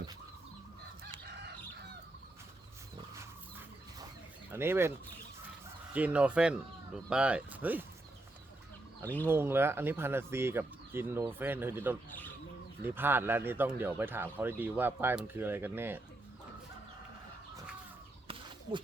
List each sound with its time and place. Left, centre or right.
1.2 s chicken: right
4.5 s speech: centre
5.9 s speech: centre
9.2 s speech: centre